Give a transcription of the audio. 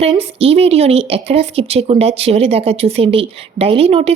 Friends, ఈ వీడియోని ఎక్కడా స్కిప్ చేయకుండా చివరి దాకా చూసేయండి. డైలీ.